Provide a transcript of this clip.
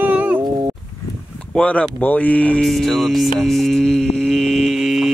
What up, boy? I'm still obsessed.